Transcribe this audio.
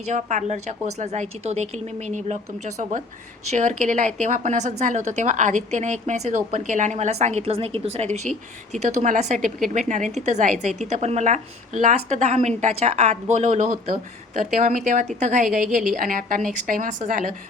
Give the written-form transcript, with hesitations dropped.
जेव्हा पार्लरच्या कोर्सला जायची, तो देखील मी मिनी ब्लॉग तुमच्यासोबत शेअर केलेला आहे. तेव्हा पण असंच झालं होतं. तेव्हा आदित्यने एक मेसेज ओपन केला आणि मला सांगितलंच नाही की दुसऱ्या दिवशी तिथं तुम्हाला सर्टिफिकेट भेटणार आहे आणि तिथं जायचं आहे. तिथं पण मला लास्ट 10 मिनटाच्या आत बोलवलं होतं. तर तेव्हा मी तिथं घाईघाई गेली आणि आता नेक्स्ट टाईम असं झालं.